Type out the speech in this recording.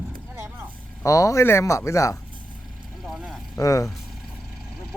อ๋อ ไอ้แหลมอ่ะ ไปจ้ะ เออ